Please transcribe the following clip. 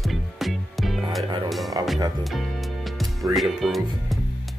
I don't know. I would have to breed and prove.